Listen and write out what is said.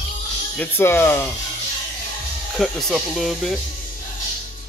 Let's cut this up a little bit.